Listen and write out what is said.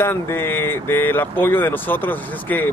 Del apoyo de nosotros, así es que